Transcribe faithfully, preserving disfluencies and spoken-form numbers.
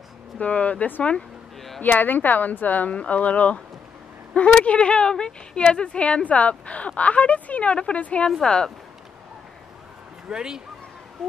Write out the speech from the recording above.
The this one? Yeah. Yeah, I think that one's um a little. Look at him. He has his hands up. How does he know to put his hands up? You ready?